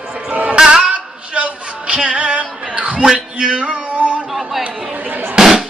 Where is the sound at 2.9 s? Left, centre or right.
Right.